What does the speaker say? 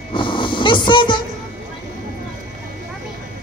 בסדר.